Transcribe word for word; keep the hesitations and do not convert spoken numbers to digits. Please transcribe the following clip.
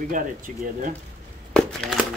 We got it together, and